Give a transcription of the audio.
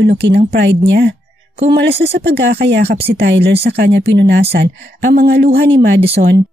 Lunukin ang pride niya. Kumalas na sa pagkakayakap si Tyler sa kanya pinunasan ang mga luha ni Madison.